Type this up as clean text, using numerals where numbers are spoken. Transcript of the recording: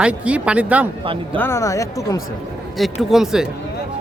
ভাই, কি পানির দাম? না না না, একটু কমছে। একটু কমছে।